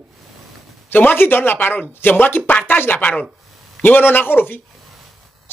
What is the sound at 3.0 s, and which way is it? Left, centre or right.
Speech, left.